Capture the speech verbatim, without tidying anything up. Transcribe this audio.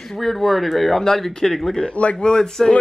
Weird wording right here. I'm not even kidding. Look at it. Like, will it say?